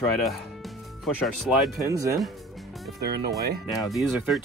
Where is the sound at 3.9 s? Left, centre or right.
Centre.